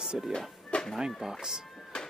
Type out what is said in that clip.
Cydia, $9.